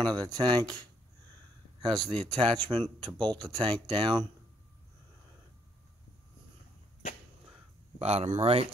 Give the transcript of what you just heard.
Front of the tank has the attachment to bolt the tank down. Bottom right.